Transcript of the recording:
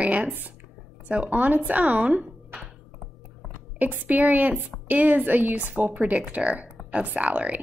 So on its own, experience is a useful predictor of salary.